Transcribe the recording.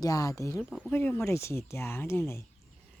ยาติ หรือว่ายังบ่ได้ฉีดยาจั่งใด